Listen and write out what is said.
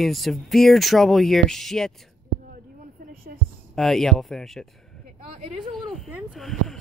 In severe trouble here. Shit. Do you want to finish this? Yeah, we'll finish it. Okay, it is a little thin, so I'm just gonna.